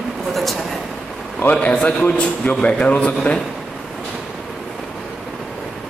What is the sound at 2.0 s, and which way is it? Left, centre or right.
A man's voice, left.